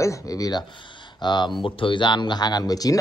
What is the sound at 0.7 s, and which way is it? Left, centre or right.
Speech, left.